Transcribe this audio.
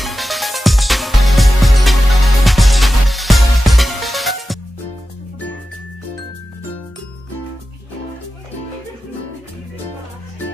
(no speech)